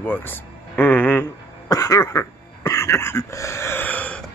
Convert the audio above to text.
Once.